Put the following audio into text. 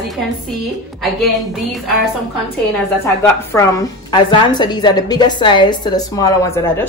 You can see, again, these are some containers that I got from Azan. So these are the bigger size to the smaller ones that I just